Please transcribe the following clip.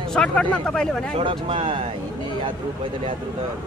सर्टकटमा तपाईँले भने सडकमा हिँड्ने यात्रु, पैदल यात्रु त।